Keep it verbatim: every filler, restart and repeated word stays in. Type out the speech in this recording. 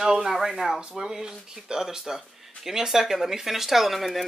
No, not right now. It's where we usually keep the other stuff. Give me a second. Let me finish telling them and then.